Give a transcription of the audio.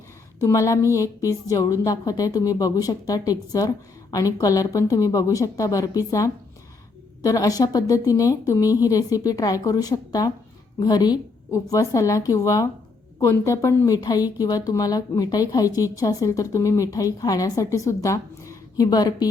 तुम्हाला मी एक पीस जवळून दाखवत आहे, तुम्ही बघू शकता टेक्स्चर आणि कलर पण तुम्ही बघू शकता बर्फीचा. तर अशा पद्धतीने तुम्ही ही रेसिपी ट्राय करू शकता घरी उपवासाला किंवा कोणत्या पण मिठाई किंवा तुम्हाला मिठाई खायची इच्छा असेल तर तुम्ही मिठाई खाण्यासाठी सुद्धा ही बर्फी.